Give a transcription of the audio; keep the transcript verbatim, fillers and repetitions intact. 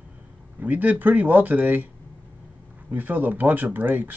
We did pretty well today. We filled a bunch of breaks.